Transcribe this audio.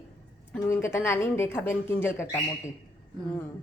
અને હું એના કરતાં નાની ને રેખાબેન કિંજલ કરતાં મોટી.